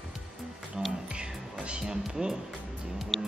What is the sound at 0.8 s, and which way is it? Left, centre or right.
Music, right.